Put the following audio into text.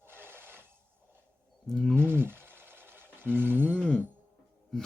Ну. Ну.